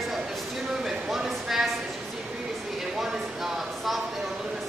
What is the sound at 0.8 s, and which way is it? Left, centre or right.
Speech, centre.